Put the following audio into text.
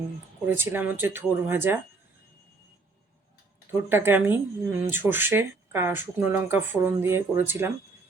করেছিলাম হচ্ছে থোর ভাজা। থোরটাকে আমি সর্ষে শুকনো লঙ্কা ফোড়ন দিয়ে করেছিলাম।